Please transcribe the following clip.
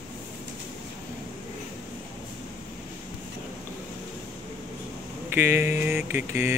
Oke.